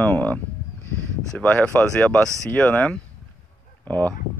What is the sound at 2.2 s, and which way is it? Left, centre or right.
Speech, right.